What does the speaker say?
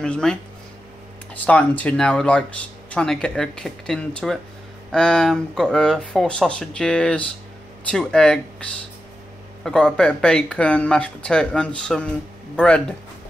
As me. Starting to now, like trying to get her kicked into it. Got 4 sausages, 2 eggs. I got a bit of bacon, mashed potato, and some bread.